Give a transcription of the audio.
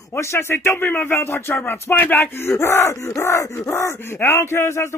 What should I say? Don't be my Valentine Charlie Brown. Spine back. I don't care this has to.